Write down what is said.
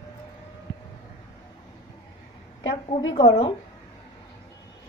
এটা খুবই গরম।